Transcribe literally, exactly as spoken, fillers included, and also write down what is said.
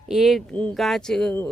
এর গাছ।